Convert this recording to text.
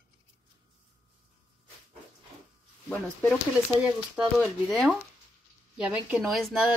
Bueno, espero que les haya gustado el video. Ya ven que no es nada